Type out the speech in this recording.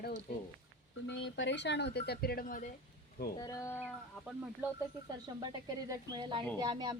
होते. हो. तुम्ही परेशान होते त्या पिरियडमध्ये. हो. तर आपण म्हटलं होतं की सर 100% रिझल्ट मिळेल आणि ते आम्ही.